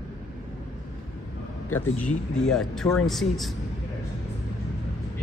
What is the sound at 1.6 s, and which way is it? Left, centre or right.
Speech, centre.